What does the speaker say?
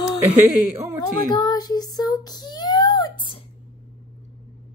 Hey, Omoti. Oh my gosh, he's so cute!